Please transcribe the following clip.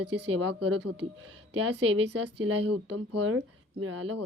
सेवा करत होती. त्या सेवेचाच तिला हे उत्तम फळ मिळालं होतं.